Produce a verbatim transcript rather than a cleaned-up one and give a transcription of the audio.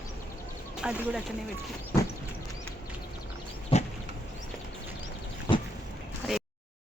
అది కూడా అట్లనే పెట్టి.